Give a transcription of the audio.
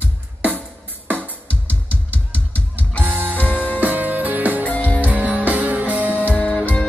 (no speech)